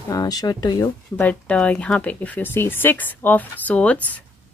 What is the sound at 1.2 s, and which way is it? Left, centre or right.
Speech, centre.